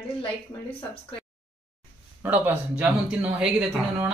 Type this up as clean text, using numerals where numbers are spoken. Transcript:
Like ಮಾಡಿ, subscribe. ನೋಡಪ್ಪ, ಜಾಮೂನ್ ತಿನ್ನು, ಹೇಗಿದೆ ತಿನ್ನು ನೋಡೋಣ.